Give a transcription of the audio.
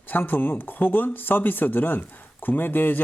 상품 혹은 서비스들은 구매되지